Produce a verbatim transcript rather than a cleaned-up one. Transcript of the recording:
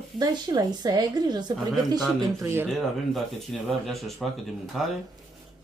Dai și la Isai, ai grijă să pregătești și Avem carne în pentru el. Frigider, avem dacă cineva vrea să-și facă de mâncare.